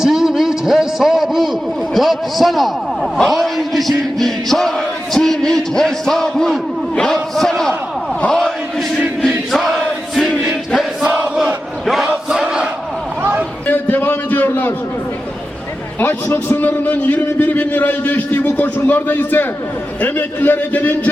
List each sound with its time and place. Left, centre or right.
0.0 s a man's voice: centre
8.3 s chant: centre
9.5 s battle cry: centre
11.0 s crowd: right
12.1 s crowd: centre
13.7 s a sound: left
16.0 s a man's voice: left